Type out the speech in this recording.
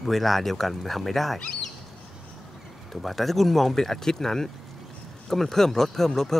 เวลาเดียวกันมันทำไม่ได้ ถูกป่ะแต่ถ้าคุณมองเป็นอาทิตย์นั้น ก็มันเพิ่มลดเพิ่มลดเพิ่ม